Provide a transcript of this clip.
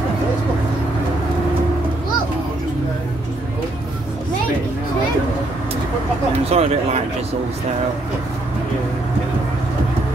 Look. It's sort of a bit like Drizzle style. Yeah.